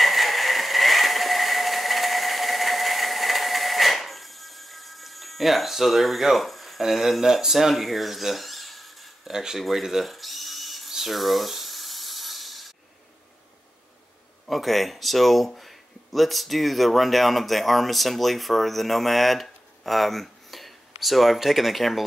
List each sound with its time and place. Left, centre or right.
0.0 s vehicle: centre
6.8 s speech: centre
9.3 s speech: centre
10.1 s ratchet: centre
10.9 s a sound: centre
14.5 s speech: centre